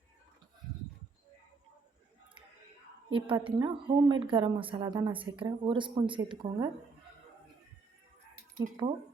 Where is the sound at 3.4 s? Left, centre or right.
Centre.